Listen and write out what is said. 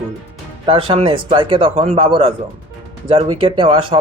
তার সামনে স্ট্রাইকে তখন বাবর আজম, যার উইকেট নেওয়া সব।